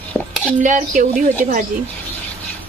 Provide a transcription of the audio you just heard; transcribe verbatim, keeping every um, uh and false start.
चिमल्यावर केवढी होती भाजी.